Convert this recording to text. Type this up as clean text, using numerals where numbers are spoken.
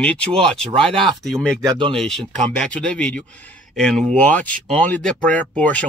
Need to watch right after you make that donation. Come back to the video and watch only the prayer portion.